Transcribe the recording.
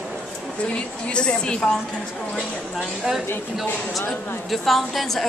So you see Do they have the fountains going at night? No, the fountains.